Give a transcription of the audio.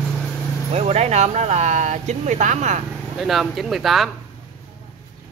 Nguyên bộ đáy nôm đó là 98 à. Đáy nôm 98.